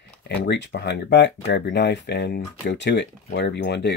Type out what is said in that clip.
And reach behind your back, grab your knife, and go to it, whatever you want to do.